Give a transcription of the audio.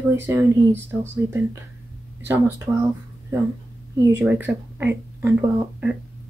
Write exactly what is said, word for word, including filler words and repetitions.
Really soon. He's still sleeping. It's almost twelve, so he usually wakes up at on twelve or